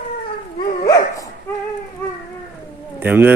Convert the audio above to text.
Demle.